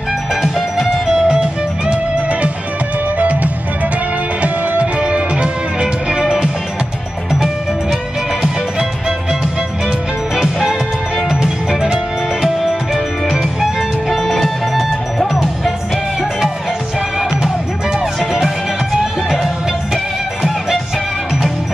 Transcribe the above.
(no speech)